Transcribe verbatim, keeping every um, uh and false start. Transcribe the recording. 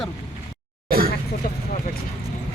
జరుగుతుంది.